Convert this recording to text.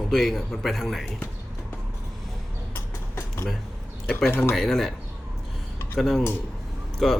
ของตัวเองอ่ะมันไปทางไหน เห็นไหมไอ้ไปทางไหนนั่นแหละ ก็นั่ง ก็